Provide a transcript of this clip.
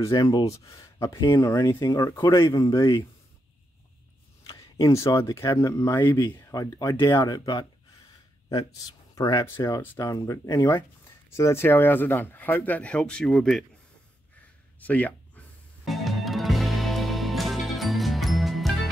Resembles a pin or anything, or it could even be inside the cabinet maybe. I doubt it, but that's perhaps how it's done. But anyway, so that's how ours are done. Hope that helps you a bit. See ya.